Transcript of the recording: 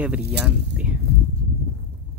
Brillante.